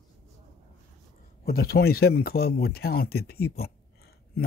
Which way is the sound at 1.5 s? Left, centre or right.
Left.